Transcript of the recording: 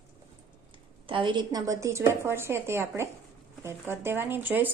તો આવી રીતના બધી જ વેફર છે તે આપણે એડ કરી દેવાની. જોઈ.